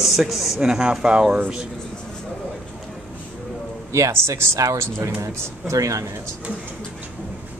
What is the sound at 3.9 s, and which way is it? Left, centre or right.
Speech, right.